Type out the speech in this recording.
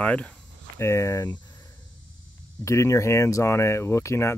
And getting your hands on it, looking at